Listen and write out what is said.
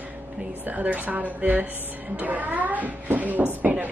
I'm gonna use the other side of this and do a tablespoon of